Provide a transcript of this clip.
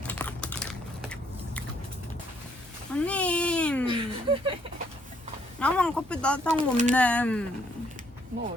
언니, 나만 커피 따뜻한 거 없네. 뭐.